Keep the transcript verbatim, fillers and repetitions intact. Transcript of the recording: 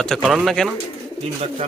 বাচ্চা করান না কেন? ডিম বাচ্চা।